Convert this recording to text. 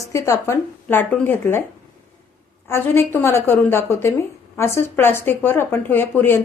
व्यवस्थित आपण लाटून घेतलाय. अजून एक तुम्हाला करून दाखवते मी. असंच प्लास्टिकवर आपण ठेवूया पुरी.